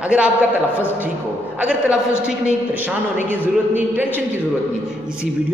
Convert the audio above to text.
अगर आपका तलफ़्फ़ुज़ ठीक हो। अगर तलफ़्फ़ुज़ ठीक नहीं, परेशान होने की ज़रूरत नहीं, टेंशन की ज़रूरत नहीं। इसी वीडियो।